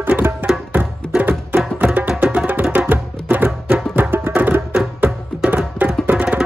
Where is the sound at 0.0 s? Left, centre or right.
Right.